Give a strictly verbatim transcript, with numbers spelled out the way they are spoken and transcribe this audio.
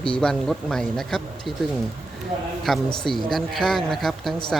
บี วัน รถใหม่นะครับ ที่เพิ่ง ทำสีด้านข้างนะครับ ทั้งซ้าย